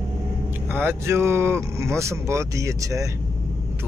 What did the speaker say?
आज जो मौसम बहुत ही अच्छा है।